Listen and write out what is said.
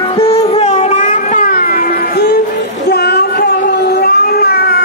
घोड़ा पांची, जय कन्हैया।